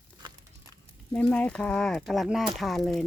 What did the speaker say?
ไม่ค่ะกำลังน่าทานเลย